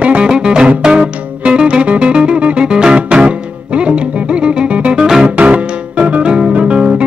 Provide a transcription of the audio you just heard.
(no speech)